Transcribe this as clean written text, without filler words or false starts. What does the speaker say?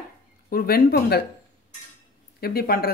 ஒரு வெண்பொங்கல் எப்படி பண்ணுறது.